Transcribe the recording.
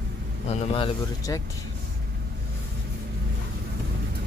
Mana Malibu richak.